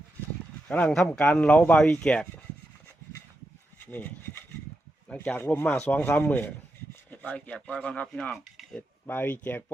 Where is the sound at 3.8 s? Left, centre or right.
Left.